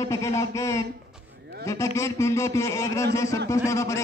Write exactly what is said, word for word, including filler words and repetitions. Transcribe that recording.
टकेला गेंद, जब तक गेंद फील्ड होती है एक रन से संतुष्ट होना पड़ेगा।